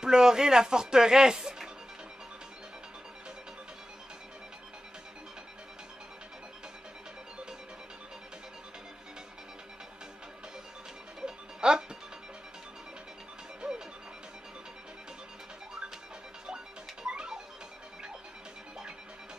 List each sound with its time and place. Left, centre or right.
0.0 s a woman's voice: centre
11.1 s music: centre
13.6 s music: centre
16.4 s music: right